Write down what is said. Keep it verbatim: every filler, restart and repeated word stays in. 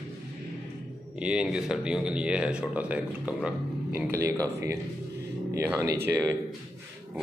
ये इनके सर्दियों के लिए है छोटा सा एक कमरा, इनके लिए काफ़ी है। यहाँ नीचे।